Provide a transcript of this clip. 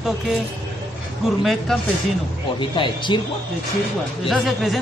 Toque gourmet campesino. Hojita de chirgua. De chirgua. Esas que crecen.